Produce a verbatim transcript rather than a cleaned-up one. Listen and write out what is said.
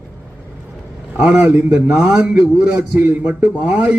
ஆனால் இந்த நான்கு ஊராட்சிகளில் மட்டும் ஆயிரம்.